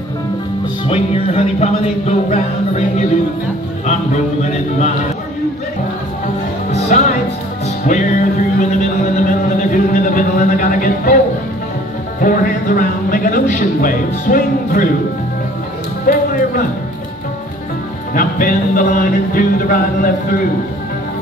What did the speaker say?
Swing your honey promenade, go round, ring you do. I'm rolling in my. Are you ready? Sides, square through in the middle, in the middle, in the do, in the middle, and I gotta get four. Four hands around, make an ocean wave, swing through. Boy, run. Now bend the line and do the right and left through.